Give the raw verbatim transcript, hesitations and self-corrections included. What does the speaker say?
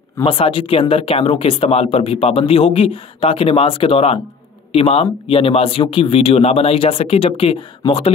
मसाजिद के अंदर कैमरों के इस्तेमाल पर भी पाबंदी होगी, ताकि नमाज के दौरान इमाम या नमाजियों की वीडियो ना बनाई जा सके, जबकि मुख्तलिफ।